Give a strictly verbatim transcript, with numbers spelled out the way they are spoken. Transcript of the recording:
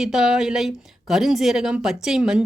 இலை, கருஞ்சீரகம், பச்சை மஞ்சள்.